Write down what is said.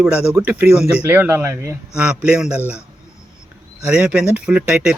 ఇప్పుడు అదొకటి ఫ్రీ ఉంది. ప్లే ఉండాలా ఇది? ప్లే ఉండాలా. అదేమైపోయిందంటే ఫుల్ టైట్.